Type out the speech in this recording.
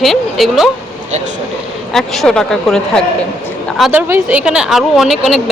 এগুলো 100 টাকা করে থাকবে। আদারওয়াইজ এখানে আরও অনেক অনেক।